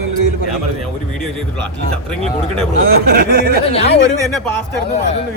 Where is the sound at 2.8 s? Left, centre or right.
Right.